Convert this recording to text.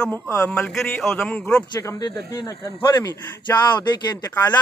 ملګری او زمونږ ګروپ چې کوم دی د دې نه کنفرمي چې او دې کې انتقالات.